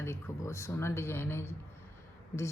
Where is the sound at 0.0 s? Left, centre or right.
Centre.